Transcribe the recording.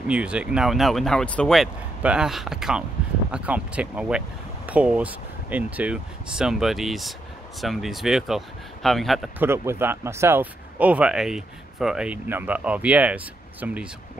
Music. Now it's the wet, but I can't take my wet paws into somebody's vehicle, having had to put up with that myself for a number of years. Somebody's